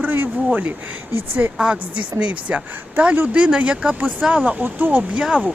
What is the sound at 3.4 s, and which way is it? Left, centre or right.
Speech, centre.